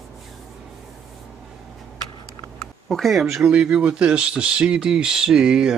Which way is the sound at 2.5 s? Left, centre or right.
Centre.